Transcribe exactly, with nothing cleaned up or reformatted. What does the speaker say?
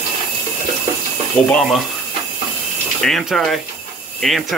Obama, anti, anti.